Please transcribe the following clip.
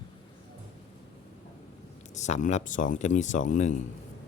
สำหรับ2จะมี21